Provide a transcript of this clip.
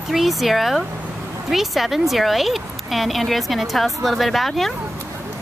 303708, and Andrea's going to tell us a little bit about him.